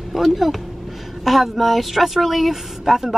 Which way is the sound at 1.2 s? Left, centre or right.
Centre.